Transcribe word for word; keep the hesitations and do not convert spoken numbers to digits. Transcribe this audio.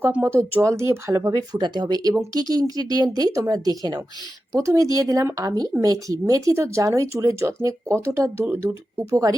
Cup মতো জল দিয়ে ভালোভাবে ফুটাতে হবে এবং কী কী ইনগ্রিডিয়েন্ট দিই তোমরা দেখে নাও। প্রথমে দিয়ে দিলাম আমি মেথি। মেথি তো জানোই চুলের যত্নে কতটা উপকারী।